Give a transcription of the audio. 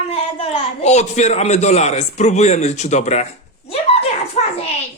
Dolary. Otwieramy dolary, spróbujemy, czy dobre. Nie mogę otworzyć!